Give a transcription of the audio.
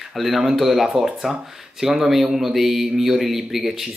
Allenamento della forza, secondo me è uno dei migliori libri che ci